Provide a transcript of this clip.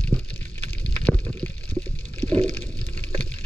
(no speech)